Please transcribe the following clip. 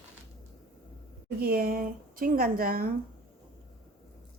여기에 진간장.